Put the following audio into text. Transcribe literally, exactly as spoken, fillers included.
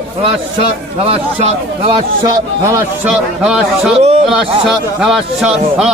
নবাশো নবাশো নবাশো নবাশো নবাশো নবাশো নবাশো।